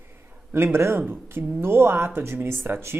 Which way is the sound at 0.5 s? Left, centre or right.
Right.